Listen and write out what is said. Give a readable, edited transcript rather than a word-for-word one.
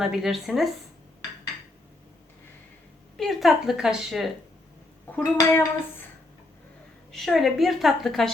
Kullanabilirsiniz. Bir tatlı kaşığı kuru mayamız. Şöyle bir tatlı kaşığı.